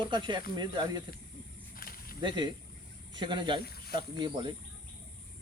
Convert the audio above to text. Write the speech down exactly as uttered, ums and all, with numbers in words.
ওর কাছে এক মেয়ে দাঁড়িয়ে দ্য- দেখে সেখানে যায়, তাকে গিয়ে বলে।